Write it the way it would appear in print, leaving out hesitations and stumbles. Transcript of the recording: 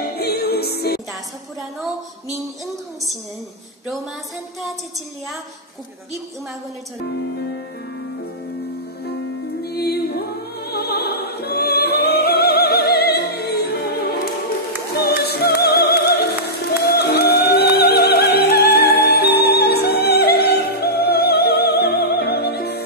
소프라노 민은홍 씨는 로마 산타 체칠리아 국립음악원을 졸업.